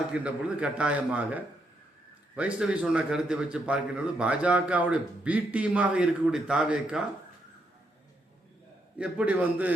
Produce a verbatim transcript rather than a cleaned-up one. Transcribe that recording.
பார்க்கின்ற பொழுது கட்டாயமாக வைஷ்ணவி சொன்ன கருத்தை வச்சு பார்க்கின்ற பொழுது பாஜகவுடைய பி டீமாக இருக்கக்கூடிய தவெக எப்படி வந்து.